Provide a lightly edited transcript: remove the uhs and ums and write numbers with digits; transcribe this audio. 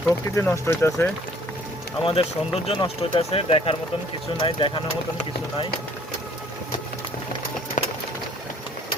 প্রকৃতি নষ্ট হইতাছে, আমাদের সৌন্দর্য নষ্ট হইতাছে, দেখার মতন কিছু নাই, দেখানোর মতন কিছু নাই।